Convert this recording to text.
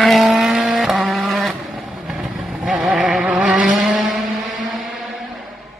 (no speech)